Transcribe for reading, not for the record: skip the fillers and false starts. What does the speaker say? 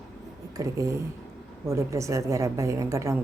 ఇక్కడికి బోడి ప్రసాద్ గారి అబ్బాయి వెంకట్రామ్.